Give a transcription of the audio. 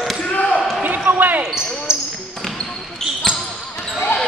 Keep away.